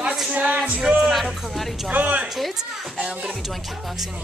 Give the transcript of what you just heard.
Today I'm here at Donato Karate dropping off the kids, and I'm going to be doing kickboxing.